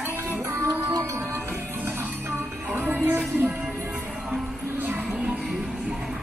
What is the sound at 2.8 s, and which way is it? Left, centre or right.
Music, right.